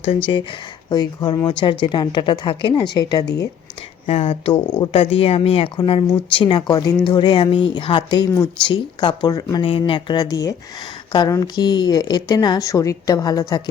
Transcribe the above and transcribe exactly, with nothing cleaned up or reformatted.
যে ওই ঘর মোছার যে ডান্টাটা থাকে না, সেটা দিয়ে। তো ওটা দিয়ে আমি এখন আর মুছছি না, কদিন ধরে আমি হাতেই মুছছি কাপড় মানে ন্যাকড়া দিয়ে, কারণ কি এতে না শরীরটা ভালো থাকে।